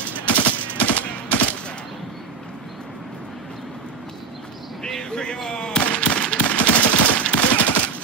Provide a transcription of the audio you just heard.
Вижу его!